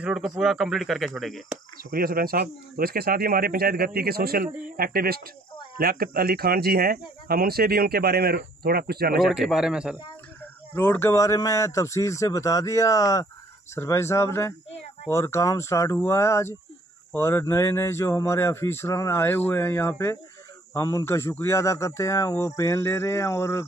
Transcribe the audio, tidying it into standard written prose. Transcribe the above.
इस रोड को पूरा कंप्लीट करके छोड़ेंगे। शुक्रिया सरपंच साहब। तो इसके साथ ही हमारे पंचायत गत्ती के सोशल एक्टिविस्ट लियाकत अली खान जी हैं, हम उनसे भी उनके बारे में थोड़ा कुछ जानना रोड के बारे में। सर, रोड के बारे में तफसील से बता दिया सरपंच साहब ने, और काम स्टार्ट हुआ है आज। और नए नए जो हमारे ऑफिसर आए हुए हैं यहाँ पे, हम उनका शुक्रिया अदा करते हैं। वो पेन ले रहे हैं और।